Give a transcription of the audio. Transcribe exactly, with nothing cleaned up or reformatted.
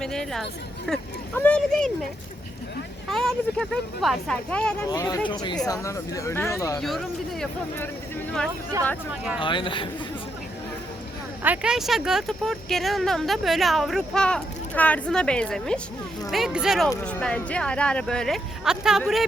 Lazım. Ama öyle değil mi? Her yerde bir köpek var sanki. Her yerden bir köpek Aa, çok çıkıyor. insanlar bir de ölüyorlar. Yorum bile yapamıyorum. Bizim üniversitede daha çok var. Aynen. Arkadaşlar, Galataport genel anlamda böyle Avrupa tarzına benzemiş ve güzel olmuş bence. Ara ara böyle. Hatta buraya